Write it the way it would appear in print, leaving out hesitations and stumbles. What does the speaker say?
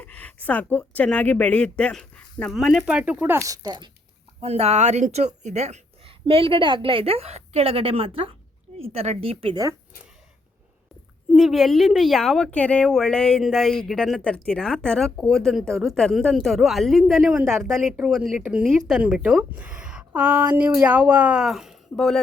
ಸಾಕು, ಚೆನ್ನಾಗಿ ಬೆಳೆಯುತ್ತೆ. ನಮ್ಮನೆ ಪಾಟು ಕೂಡ ಅಷ್ಟೇ, ಒಂದು 6 ಇಂಚು ಇದೆ. ಮೇಲ್ಗಡೆ ಅಗಲ ಇದೆ, ಕೆಳಗಡೆ ಮಾತ್ರ ಈ ಥರ ಡೀಪ್ ಇದೆ. ನೀವು ಎಲ್ಲಿಂದ ಯಾವ ಕೆರೆ ಹೊಳೆಯಿಂದ ಈ ಗಿಡನ ತರ್ತೀರಾ, ತರಕ್ಕೆ ಹೋದಂಥವ್ರು ತಂದಂಥವ್ರು ಅಲ್ಲಿಂದನೇ ಒಂದು ಅರ್ಧ ಲೀಟ್ರು 1 ಲೀಟ್ರ್ ನೀರು ತಂದುಬಿಟ್ಟು ನೀವು ಯಾವ ಬೌಲಲ್ಲಿ.